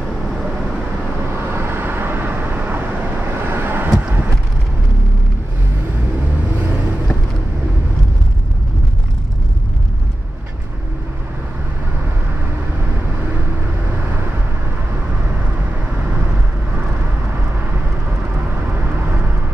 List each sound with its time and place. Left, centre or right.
1.3 s vehicle: right